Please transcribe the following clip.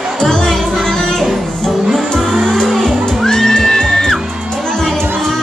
ละลายค่ะละลาย ละลายเลยค่ะ